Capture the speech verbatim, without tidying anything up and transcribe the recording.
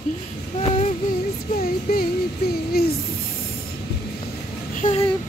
I miss my babies. I